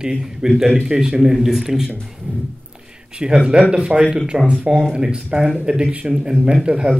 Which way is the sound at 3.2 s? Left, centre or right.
Right.